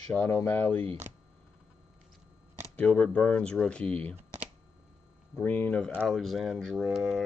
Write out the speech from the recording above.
Sean O'Malley. Gilbert Burns rookie. Green of Alexandra.